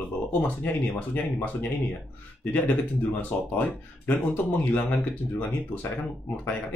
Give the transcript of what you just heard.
Bahwa oh maksudnya ini, maksudnya ini, maksudnya ini ya. Jadi ada kecenderungan sotoy, dan untuk menghilangkan kecenderungan itu, saya kan mempertanyakan,